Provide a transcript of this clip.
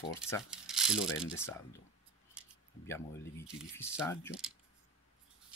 Forza e lo rende saldo. Abbiamo le viti di fissaggio.